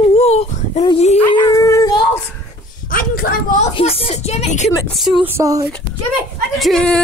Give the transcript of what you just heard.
Wall in a year. I can climb walls. I can climb walls. Watch this, Jimmy. He commits suicide. Jimmy, I Jimmy.